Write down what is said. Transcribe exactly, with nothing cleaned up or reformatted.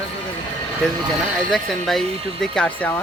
ফেসবুকে না? এই দেখছেন ভাই, ইউটিউব দেখে আসছে আমার।